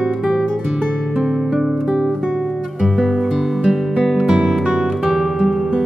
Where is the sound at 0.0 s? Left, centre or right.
Centre.